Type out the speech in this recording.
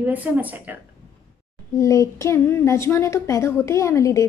USA में settle. लेकिन नजमा ने तो पैदा होते ही एमिली दे।